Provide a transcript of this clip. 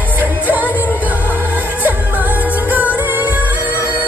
산다는 건 참 멋진 거래요.